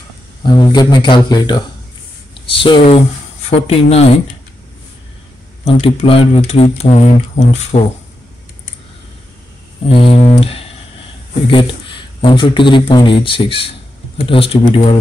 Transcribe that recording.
I will get my calculator. So 49 multiplied with 3.14 and you get 153.86. That has to be divided.